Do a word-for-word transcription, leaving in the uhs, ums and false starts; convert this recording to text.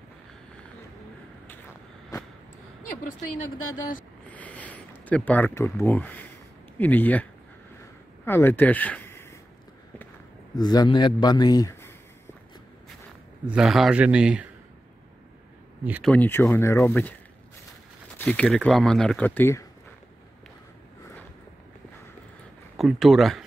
Не, просто иногда даже. Це парк тут був. Він і є. Але теж занедбаний, загажений. Ніхто нічого не робить. Тільки реклама наркоти. Культура.